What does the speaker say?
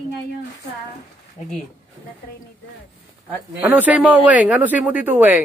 Ngayon sa Lagi. La Trinidad. Ano say mo, Weng? Ano say mo dito, Weng?